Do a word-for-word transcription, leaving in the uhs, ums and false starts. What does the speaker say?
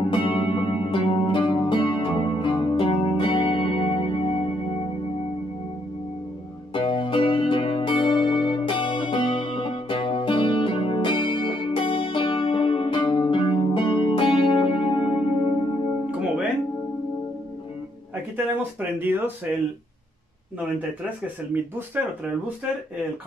Como ven, aquí tenemos prendidos el noventa y tres, que es el mid booster o treble booster, el